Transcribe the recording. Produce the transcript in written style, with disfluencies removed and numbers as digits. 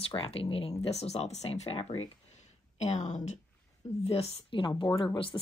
Scrappy, meaning this was all the same fabric and this, you know, border was the